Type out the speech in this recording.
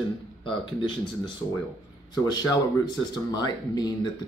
Conditions in the soil. So a shallow root system might mean that the